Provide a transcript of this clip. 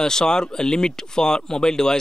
Sharp limit for mobile device.